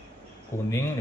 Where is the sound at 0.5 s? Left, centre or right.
Centre.